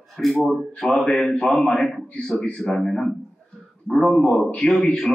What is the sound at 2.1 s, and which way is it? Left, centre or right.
Speech, centre.